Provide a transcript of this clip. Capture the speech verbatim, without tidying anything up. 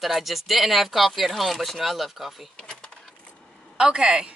That I just didn't have coffee at home, but you know I love coffee. Okay.